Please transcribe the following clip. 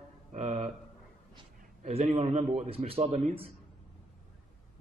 Does anyone remember what this mirsada means?